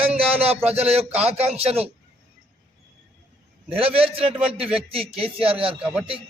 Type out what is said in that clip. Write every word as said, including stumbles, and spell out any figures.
తెలంగాణ ప్రజల యొక్క ఆకాంక్షను నెరవేర్చినటువంటి వ్యక్తి కేసీఆర్ గారు కాబట్టి.